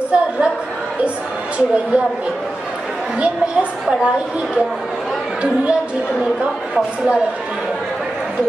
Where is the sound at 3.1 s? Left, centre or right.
Right.